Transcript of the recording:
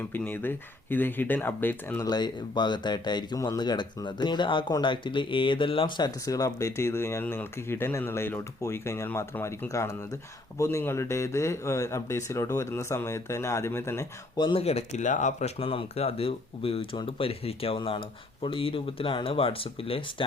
പിന്നീട് ഇത് hidden updates എന്നുള്ള ഭാഗത്തായിട്ടായിരിക്കും വന്ന് കിടക്കുന്നത്. പിന്നീട് ആ കോൺടാക്റ്റിൽ ഏതെല്ലാം സ്റ്റാറ്റസുകൾ അപ്ഡേറ്റ് ചെയ്ത് കഴിഞ്ഞാൽ നിങ്ങൾക്ക് ഹിഡൻ എന്നുള്ളതിലോട്ട് പോയി കഴിഞ്ഞാൽ മാത്രമായിരിക്കും കാണുന്നത്. അപ്പോൾ നിങ്ങളുടേത് അപ്ഡേറ്റ്സിലോട്ട് വരുന്ന സമയത്ത് തന്നെ ആദ്യമേ തന്നെ വന്ന് കിടക്കില്ല. ആ പ്രശ്നം നമുക്ക് അത് ഉപയോഗിച്ചുകൊണ്ട് പരിഹരിക്കാവുന്നതാണ്. അപ്പോൾ ഈ രൂപത്തിലാണ് വാട്സപ്പിലെ.